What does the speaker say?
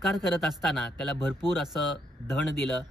करत असताना त्याला भरपूर असं धन दिलं.